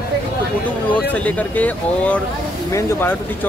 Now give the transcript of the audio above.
तो कुतुब रोड से लेकर के और मेन जो बाराटूटी चौक।